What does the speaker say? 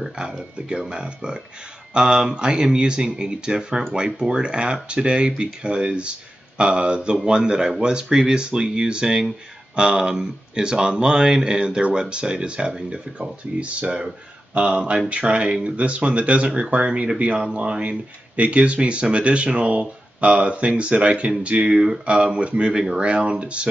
Out of the GoMath book. I am using a different whiteboard app today because the one that I was previously using is online and their website is having difficulties. So I'm trying this one that doesn't require me to be online. It gives me some additional things that I can do with moving around.